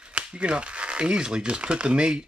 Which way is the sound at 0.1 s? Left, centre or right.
Right.